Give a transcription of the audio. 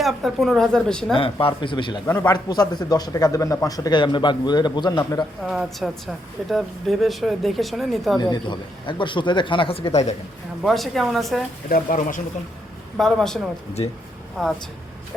আপনার 15,000 বেশি না? হ্যাঁ, পার পিসে বেশি লাগবে। আপনি বাড়িতে প্রসাদ দিচ্ছে 10টা টাকা দেবেন না, 500 টাকায় আপনি এটা বোঝেন না আপনারা। আচ্ছা আচ্ছা, এটা ভেবে দেখে শুনে নিতে হবে। নিতে হবে একবার সুস্থ। এটা খানা খাচ্ছে কি তাই দেখেন। হ্যাঁ, বয়সে কেমন আছে? এটা 12 মাসের মতন। 12 মাসের মতো। জি। আচ্ছা।